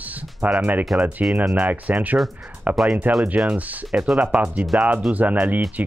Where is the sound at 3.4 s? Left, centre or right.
Centre.